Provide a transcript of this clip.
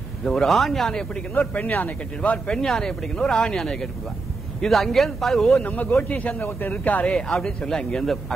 இது ஒரு ஆண் யானையை பிடிக்கணும் ஒரு பெண் யானை கட்டிடுவார், பெண் யானையை பிடிக்கணும் ஒரு ஆண் யானையை கட்டிடுவார். இது அங்கேருந்து ஓ நம்ம கோஷ்டியை சேர்ந்த ஒருத்தர் இருக்காரே அப்படின்னு சொல்லி அங்கேருந்து.